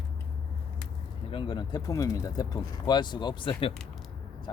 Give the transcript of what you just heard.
이런 거는 대품입니다. 대품. 구할 수가 없어요.